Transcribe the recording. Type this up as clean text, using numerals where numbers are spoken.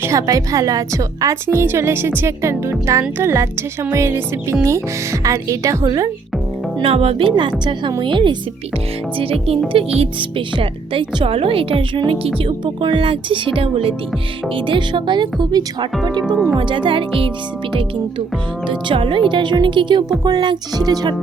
সবাই ভালো আছো। আজ নিয়ে চলে এসেছি একটা দুর্দান্ত লাচ্ছা সাময়ের রেসিপি নিয়ে, আর এটা হলো নবাবী লাচ্ছা সাময়ের রেসিপি, যেটা কিন্তু ঈদ স্পেশাল। তাই চলো এটার জন্য কী কী উপকরণ লাগছে সেটা বলে দিই। ঈদের সকালে খুবই ঝটপট এবং মজাদার এই রেসিপিটা কিন্তু। তো চলো এটার জন্য কী কী উপকরণ লাগছে সেটা ঝটপট।